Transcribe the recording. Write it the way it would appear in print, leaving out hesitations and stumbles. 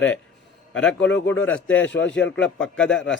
ಅರಕಲಗೂಡು ರಸ್ತೆಯ social club ಪಕ್ಕದ.